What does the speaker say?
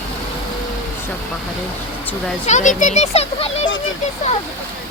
সব পাহাড়ের চূড়ায় চূড়ায় মেঘ।